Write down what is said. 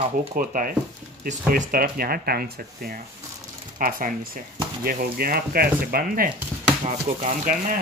Hook होता है, इसको इस तरफ यहाँ टांग सकते हैं आप आसानी से। ये हो गया आपका, ऐसे बंद है, आपको काम करना है।